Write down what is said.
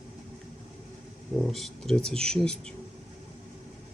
Ось 36.